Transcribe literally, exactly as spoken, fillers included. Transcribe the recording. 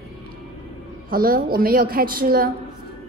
好了，我们要开吃了。